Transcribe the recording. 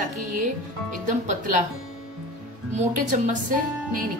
ताकि ये एकदम पतला हो, मोटे चम्मच से नहीं।